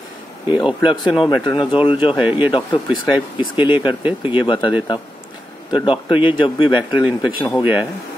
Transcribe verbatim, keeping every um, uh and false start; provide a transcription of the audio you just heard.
ये ओफ्लॉक्सिन और मेट्रोनिडाजोल जो है ये डॉक्टर प्रिस्क्राइब किसके लिए करते हैं तो ये बता देता हूँ। तो डॉक्टर ये जब भी बैक्टीरियल इन्फेक्शन हो गया है।